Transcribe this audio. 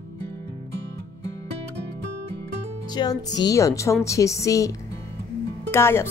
將紫洋蔥切絲，加入。